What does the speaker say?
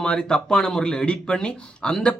மாதிரி தப்பான முறையில் எடிட் பண்ணி அந்த